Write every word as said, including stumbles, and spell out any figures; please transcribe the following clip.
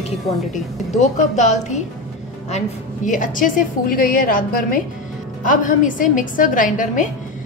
देखिए क्वांटिटी दो कप दाल थी एंड ये अच्छे से फूल गई है रात भर में। अब हम इसे मिक्सर ग्राइंडर में।